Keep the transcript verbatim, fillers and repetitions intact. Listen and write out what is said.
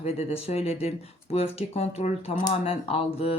Kahvede de söyledim. Bu öfke kontrolü tamamen aldığı.